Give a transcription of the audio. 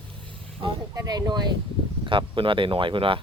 เอาให้แต่ได้น้อย ครับเพิ่นว่าได้หน่อยเพิ่นว่า